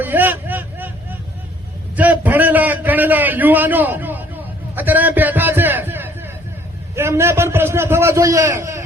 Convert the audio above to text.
જોઈએ. જે ભણેલા ગણેલા યુવાનો અત્યારે બેઠા છે, એમને પણ પ્રશ્ન થવા જોઈએ.